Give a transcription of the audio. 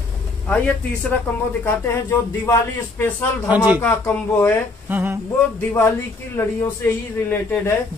आइए तीसरा कम्बो दिखाते हैं, जो दिवाली स्पेशल धमाका कम्बो है। वो दिवाली की लड़ियों से ही रिलेटेड है।